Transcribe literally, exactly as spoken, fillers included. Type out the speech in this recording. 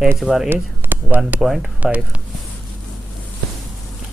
H bar is one point five.